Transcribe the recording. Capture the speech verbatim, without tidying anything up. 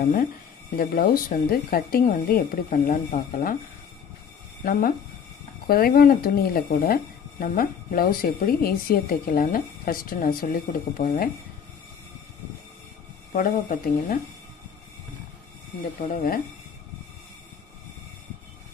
நம்ம இந்த ப்ளவுஸ் வந்து கட்டிங் வந்து எப்படி பண்ணலான்னு பார்க்கலாம். நம்ம குறைவான துணியில் கூட நம்ம ப்ளவுஸ் எப்படி ஈஸியாக தைக்கலான்னு ஃபஸ்ட்டு நான் சொல்லி கொடுக்க போகிறேன். புடவை பார்த்திங்கன்னா இந்த புடவை.